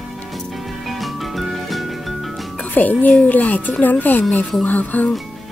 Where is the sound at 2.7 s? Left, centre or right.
Left.